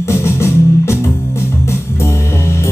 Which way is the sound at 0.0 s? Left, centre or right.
Left.